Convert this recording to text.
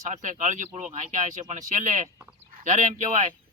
સાથે કાળજીપૂર્વક હાંક્યા હશે. પણ છેલ્લે જ્યારે એમ કહેવાય.